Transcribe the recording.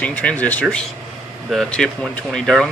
Transistors, the TIP 120 Durlin